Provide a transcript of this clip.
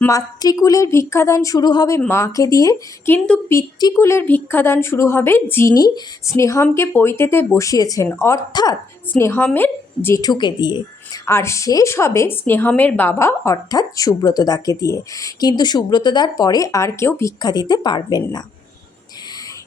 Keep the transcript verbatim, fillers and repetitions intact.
মাতৃকুলের ভিক্ষাদান শুরু হবে মাকে দিয়ে, কিন্তু পিতৃকুলের ভিক্ষাদান শুরু হবে যিনি স্নেহমকে পৈতেতে বসিয়েছেন, অর্থাৎ স্নেহমের জেঠুকে দিয়ে। আর শেষ হবে স্নেহমের বাবা অর্থাৎ সুব্রতদাকে দিয়ে। কিন্তু সুব্রতদার পরে আর কেউ ভিক্ষা দিতে পারবেন না।